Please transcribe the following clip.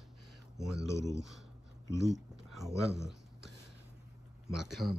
One little loop. However, my